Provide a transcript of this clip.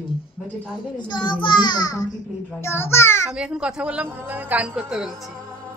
But it either isn't available or can't be played right now. আমি এখন কথা বললাম, আমি গান করতে বলছি।